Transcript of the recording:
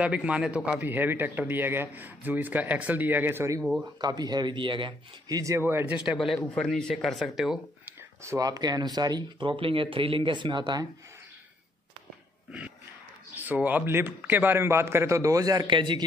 मुताबिक माने तो काफ़ी हैवी ट्रैक्टर दिया गया है। जो इसका एक्सल दिया गया सॉरी वो काफ़ी हैवी दिया गया है। हिच है वो एडजस्टेबल है, ऊपर नीचे कर सकते हो, सो आपके अनुसार ही। प्रोपलिंग है, 3 लिंकेस में आता है। सो अब लिफ्ट के बारे में बात करें तो 2000 kg की।